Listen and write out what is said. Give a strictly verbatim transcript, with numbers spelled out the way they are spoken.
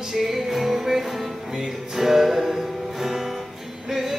ชีวิตมีแต่เธอ หรือ